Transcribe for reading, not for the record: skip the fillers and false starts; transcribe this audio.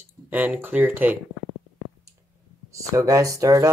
and clear tape. So guys, start